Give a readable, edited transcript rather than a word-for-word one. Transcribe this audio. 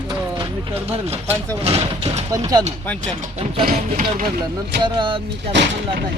Metre भरलं. 55. 95. 95. 95 metre भरलं. नंतर मी त्याला म्हणला नाही.